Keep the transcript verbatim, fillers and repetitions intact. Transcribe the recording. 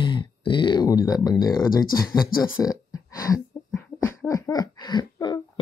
예, 우리 막내 어정쩡한 자세.